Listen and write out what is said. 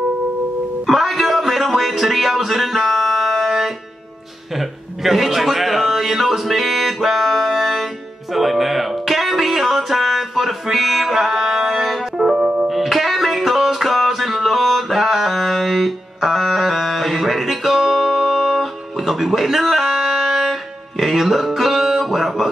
My girl made her wait till the hours of the night. Hit you with the, you know it's mid, right? You sound like now. Can't be on time for the free ride. Can't make those calls in the low light. Are you ready to go? We gon' be waiting in line. Yeah, you look good. What I